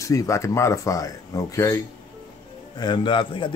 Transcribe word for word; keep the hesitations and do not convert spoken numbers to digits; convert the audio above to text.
See if I can modify it, okay? And I think I did.